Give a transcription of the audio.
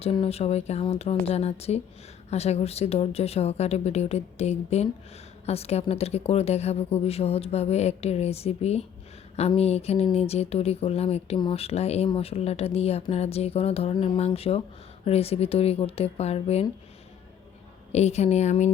জন্য সবাইকে আমন্ত্রণ জানাচ্ছি। আশা করছি ধৈর্য সহকারে ভিডিওটি দেখবেন। আজকে আপনাদেরকে করে দেখাবো খুবই সহজভাবে একটি রেসিপি। আমি এখানে নিজে তৈরি করলাম একটি মশলা। এই মশলাটা দিয়ে আপনারা যে কোনো ধরনের মাংস রেসিপি তৈরি করতে পারবেন। এইখানে আমি